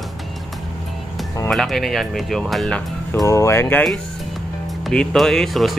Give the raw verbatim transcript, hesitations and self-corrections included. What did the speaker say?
Kung malaki na yan, medyo mahal na. So ayan guys, dito is rose.